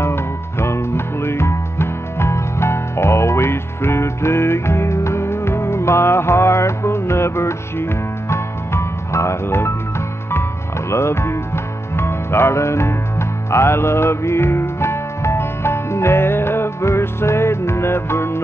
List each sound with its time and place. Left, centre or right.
0.0 s music: left
10.9 s music: left